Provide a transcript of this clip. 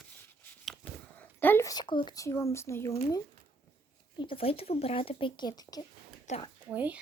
Далі всі колекції вам знайомі. І давайте вибирати пакетики. Так, ой.